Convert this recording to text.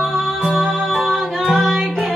I